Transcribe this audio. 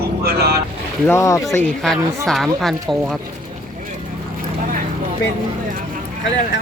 รอบ4 คัน 3,000 โปรครับ เป็น เขาเรียกอะไร